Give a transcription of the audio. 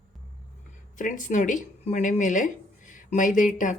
Friends ನೋಡಿ, ಮಣೆ ಮೇಲೆ ಮೈದಾ ಹಿಟ್ಟು.